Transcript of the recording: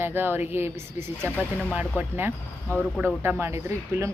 ಅವರಿಗೆ ಬಿಸಿ ಬಿಸಿ ಚಪಾತಿನೂ ಮಾಡಿಕೊಟ್ನೆ, ಅವರು ಕೂಡ ಊಟ ಮಾಡಿದರು. ಈಗ ಪಿಲ್ಲುನ್.